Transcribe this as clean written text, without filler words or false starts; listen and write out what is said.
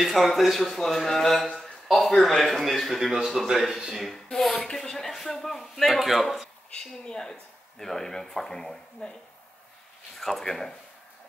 Ik ga meteen een soort van een afweermechanisme doen als ze dat beestje zien. Wow, die kippen zijn echt heel bang. Nee, Dankjewel. Wacht, wacht. Ik zie er niet uit. Jawel, je bent fucking mooi. Nee. Het gaat erin, hè?